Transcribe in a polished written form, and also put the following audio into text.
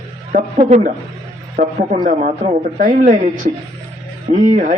తప్పకుండా తప్పకుండా మాత్రం ఒక టైం లైన్ ఇచ్చి ఈ.